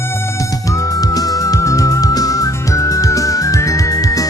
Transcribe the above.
(no speech)